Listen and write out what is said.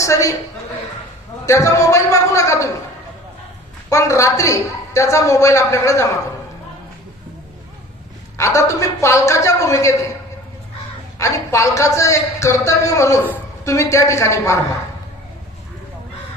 सरी त्याचा मोबाईल मागू नका तुम्ही, पण रात्री त्याचा मोबाईल आपल्याकडे जमा करू. आता तुम्ही पालकाच्या भूमिकेत आहे आणि पालकाचं एक कर्तव्य म्हणून तुम्ही त्या ठिकाणी पार पाडा.